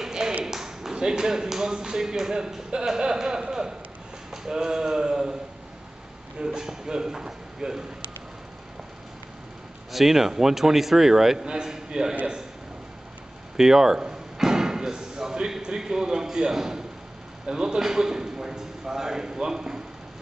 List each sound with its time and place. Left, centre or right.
0.0 s a sound: centre
0.5 s speech: centre
6.4 s speech: centre
9.9 s speech: centre
13.6 s a man's voice: centre